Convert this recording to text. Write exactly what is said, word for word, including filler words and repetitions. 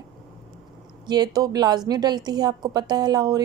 ये तो लाजमी डलती है, आपको पता है लाहौरी।